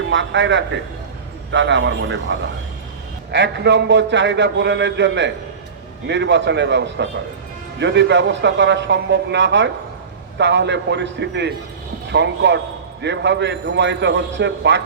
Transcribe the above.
মাথায় রাখে, তাহলে আমার মনে ভালো হয়। এক নম্বর চাহিদা পূরণের জন্য নির্বাচনের ব্যবস্থা করে। যদি ব্যবস্থা করা সম্ভব না হয়, তাহলে পরিস্থিতি সংকট যেভাবে ধুমায়িত হচ্ছে।